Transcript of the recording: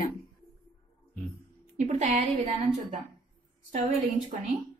ఇప్పుడు తయారీ విధానం చూద్దాం. స్టవ్ వెలిగించుకొని.